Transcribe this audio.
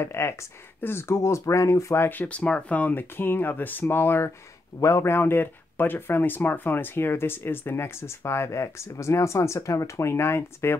5X. This is Google's brand new flagship smartphone, the king of the smaller, well-rounded, budget-friendly smartphone is here. This is the Nexus 5X. It was announced on September 29th. It's available